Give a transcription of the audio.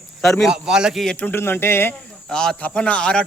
Sir మీరు వాళ్ళకి ఎట్లుంటుందంటే ఆ తపన ఆరాటం.